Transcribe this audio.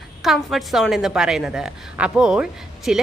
Comfort zone എന്ന് പറയുന്നത്. അപ്പോൾ ചില